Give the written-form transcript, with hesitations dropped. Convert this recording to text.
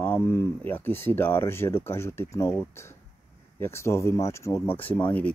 Mám jakýsi dar, že dokážu tipnout, jak z toho vymáčknout maximální.